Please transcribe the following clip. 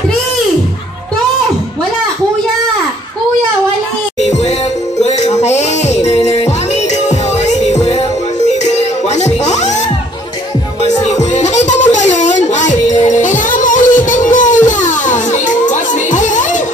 3, 2, wala, kuya. Kuya, wala. Okay. Ano? Oh! Nakita mo ba yun? Ay, kailangan mo ulitin, kuya. Ay, ay.